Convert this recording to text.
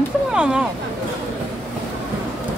엄청 많아.